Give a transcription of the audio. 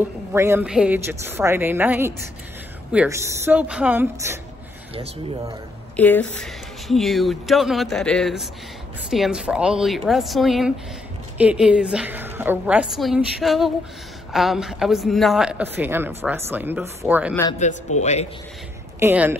Rampage. It's Friday night. We are so pumped. Yes, we are. If you don't know what that is, it stands for All Elite Wrestling. It is a wrestling show. I was not a fan of wrestling before I met this boy, and